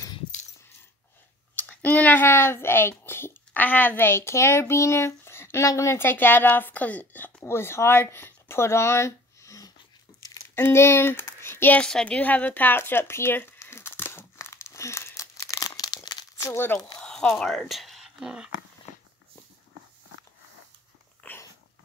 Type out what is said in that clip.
And then I have a carabiner. I'm not going to take that off because it was hard to put on. And then, yes, I do have a pouch up here. It's a little hard.